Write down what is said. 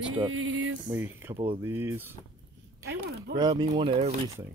Stuff. These. Make a couple of these. I want a Grab me one of everything.